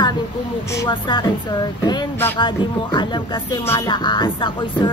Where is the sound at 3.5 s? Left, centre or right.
Centre.